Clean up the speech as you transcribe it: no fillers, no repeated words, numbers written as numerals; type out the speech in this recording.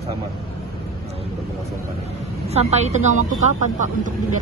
Sama untuk mengosongkan. Sampai tenggang waktu kapan, Pak, untuk?